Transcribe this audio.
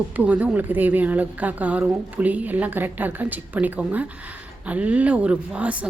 உப்பு வந்து உங்களுக்கு தேவையான அளவுக்கு காரம், புளி எல்லாம் கரெக்டாக இருக்கான்னு செக் பண்ணிக்கோங்க. நல்ல ஒரு வாசம்.